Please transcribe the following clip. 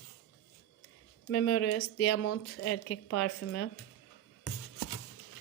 Memories Diamond erkek parfümü.